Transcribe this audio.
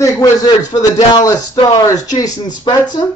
Wizards for the Dallas Stars, Jason Spezza.